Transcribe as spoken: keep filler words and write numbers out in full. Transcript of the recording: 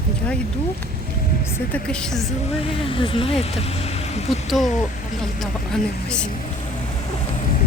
Я йду, все таке ще зелене, знаєте, будто літо, а не осінь.